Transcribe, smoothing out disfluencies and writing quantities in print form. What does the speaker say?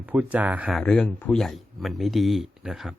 พูดจาหาเรื่องผู้ใหญ่มันไม่ดีนะครับ